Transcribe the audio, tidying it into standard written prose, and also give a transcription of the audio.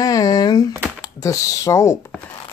And the soap.